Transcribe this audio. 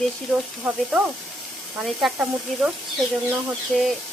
বেশি রোস্ট হবে তো, মানে 4টা মুরগির রোস্ট, সেজন্য হচ্ছে।